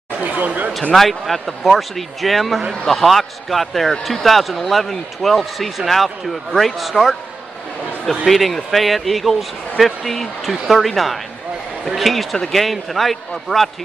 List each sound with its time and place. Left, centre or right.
0.2 s speech: right
0.9 s speech: centre
8.3 s speech: centre